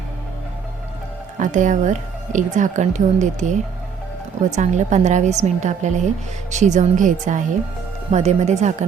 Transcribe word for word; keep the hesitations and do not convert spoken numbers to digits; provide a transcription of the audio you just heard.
आता यावर एक झाकण ठेवून देते व चांगलं पंधरा वीस मिनटं आपल्याला हे शिजवून घ्यायचं आहे. मध्ये मध्ये झाकण.